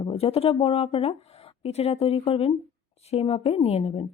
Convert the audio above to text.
যতটা বড় আপনারা পিঠেটা তৈরি করবেন সেই মাপে নিয়ে নেবেন।